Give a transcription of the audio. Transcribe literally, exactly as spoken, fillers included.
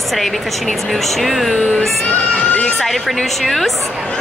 Today because she needs new shoes. Are you excited for new shoes?